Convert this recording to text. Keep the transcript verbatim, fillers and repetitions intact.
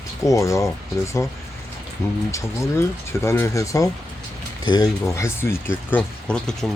두꺼워요. 그래서 음, 저거를 재단을 해서 대행으로 할 수 있게끔 그렇게 좀.